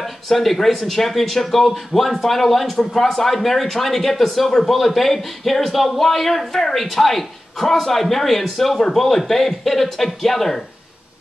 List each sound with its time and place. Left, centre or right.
0.0 s speech: centre
8.7 s speech: centre